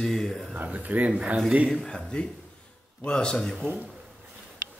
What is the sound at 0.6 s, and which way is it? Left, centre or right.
Speech, right.